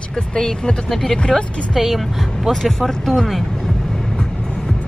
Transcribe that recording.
Стоит. Мы тут на перекрестке стоим после Фортуны.